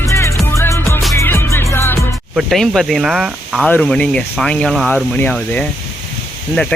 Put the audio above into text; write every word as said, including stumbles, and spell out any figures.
இப்போ டைம் பார்த்தீங்கன்னா ஆறு மணிங்க. சாயங்காலம் ஆறு மணி ஆகுது. இந்த.